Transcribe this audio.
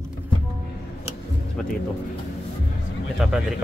Seperti itu. Ini tampilan dari.